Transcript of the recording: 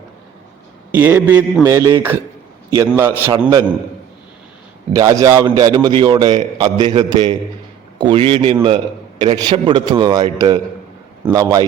ഏബേദ് മേലേഖ് എന്ന ഷണ്ഡൻ രാജാവിന്റെ അനുമതിയോടെ അദ്ദേഹത്തെ കുഴിയിൽ നിന്ന് രക്ഷപ്പെടുത്തുന്നതായിട്ട് നാം.